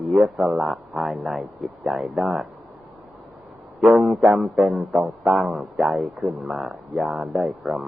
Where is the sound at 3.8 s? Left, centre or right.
Centre.